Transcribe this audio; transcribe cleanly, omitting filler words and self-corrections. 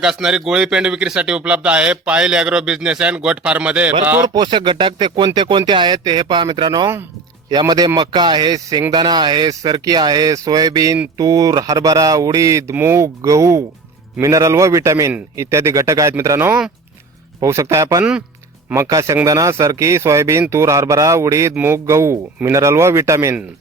असणारी गोळी पेंड विक्रीसाठी उपलब्ध आहे पायल agro business and goat farm मध्ये. भरपूर पोषक घटक ते कोणते कोणते आहेत ते हे पहा मित्रांनो. यामध्ये मका आहे, शेंगदाणा आहे, सरकी आहे, सोयाबीन, तूर, हरभरा, उडीद, मूग, गहू, मिनरल व विटामिन इत्यादी घटक आहेत मित्रांनो. पाहू शकता आपण, मका, शेंगदाणा, सरकी, सोयाबीन, तूर, हरभरा, उडीद, मूग, गहू, मिनरल व विटामिन.